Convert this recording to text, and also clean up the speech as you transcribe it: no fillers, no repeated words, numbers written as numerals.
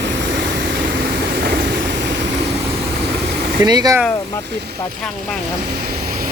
ทีนี้ก็มาติดตาช่างบ้างครับ